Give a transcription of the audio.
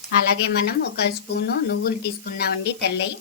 అలాగే మనం ఒక స్పూను నువ్వులు తీసుకున్నామండి తెల్లయి.